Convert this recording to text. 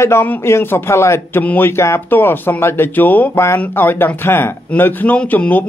ឧត្តមអៀងសុផាឡែតជំនួយការផ្ទាល់សម្ដេចតេជោបានឲ្យដឹងថានៅក្នុងជំនួប។